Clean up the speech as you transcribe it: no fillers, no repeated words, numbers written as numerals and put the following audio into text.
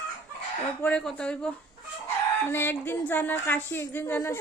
আবার পরে কথা হইব। মানে একদিন জানা কাশি, একদিন জানা।